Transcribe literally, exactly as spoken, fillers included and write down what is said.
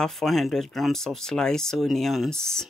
four hundred grams of sliced onions.